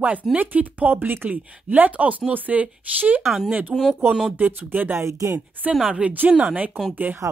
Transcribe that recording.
Wife make it publicly let us know say she and Ned Nwoko no dey together again. Say na Regina na come get house.